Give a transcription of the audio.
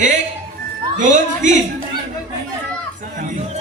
1, 2, 3.